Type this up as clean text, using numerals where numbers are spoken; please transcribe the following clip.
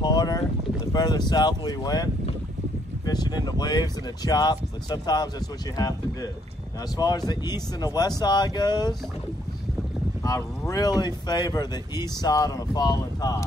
Harder the further south we went, fishing in the waves and the chop, but sometimes that's what you have to do. Now, as far as the east and the west side goes, I really favor the east side on a falling tide.